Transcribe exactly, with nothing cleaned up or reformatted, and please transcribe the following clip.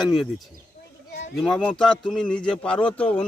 নিয়ে দিচ্ছি যে মমতা, তুমি নিজে পারো তো।